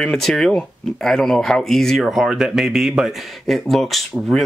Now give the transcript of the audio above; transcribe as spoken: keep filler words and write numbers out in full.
Material. I don't know how easy or hard that may be, but it looks really